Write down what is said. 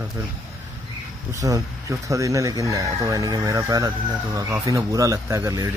फिर उस चौथा दिन है, लेकिन है तो यानी कि मेरा पहला दिन है, तो काफ़ी ना बुरा लगता है अगर लेट।